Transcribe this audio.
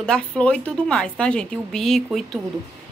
Da flor e tudo mais, tá, gente? E o bico e tudo.